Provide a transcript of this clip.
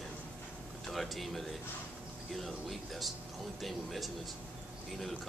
And I told our team at the beginning of the week, that's the only thing we're missing is being able to come.